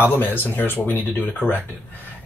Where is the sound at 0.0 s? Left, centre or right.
Left.